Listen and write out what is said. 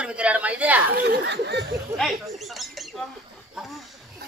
விக்கிற இடமா இது? ஏய்.